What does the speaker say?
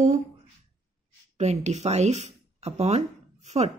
225 upon 40।